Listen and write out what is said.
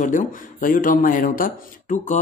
गरिदिउँ र यो टर्ममा हेरौँ त 2।